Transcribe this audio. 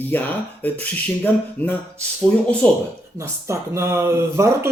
Ja przysięgam na swoją osobę. Tak, na wartość.